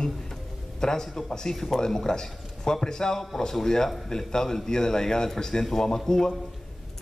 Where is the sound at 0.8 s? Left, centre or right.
Centre.